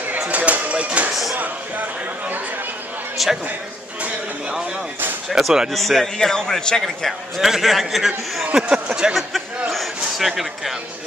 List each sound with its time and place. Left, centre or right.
0.2 s a sound: right
3.2 s a man's voice: centre
5.4 s speech: centre
5.7 s a man's voice: centre
6.1 s a man's voice: centre
7.1 s a man's voice: centre
8.5 s speech: centre
9.1 s a man's voice: centre